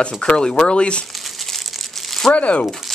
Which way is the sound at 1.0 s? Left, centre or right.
Centre.